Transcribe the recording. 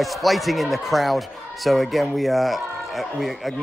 Fighting in the crowd. So again, we.